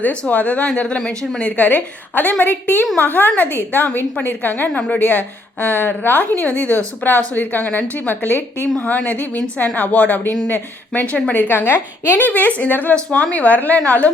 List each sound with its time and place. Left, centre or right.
0.0 s a woman's voice: left
8.8 s a woman's voice: left
11.4 s a woman's voice: left
12.9 s a woman's voice: centre